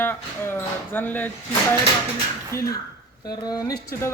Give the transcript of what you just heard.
जनल्याची तयारी आपण केली तर निश्चितच.